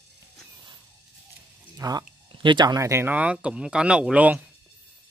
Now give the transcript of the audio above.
Đó, như chậu này thì nó cũng có nụ luôn.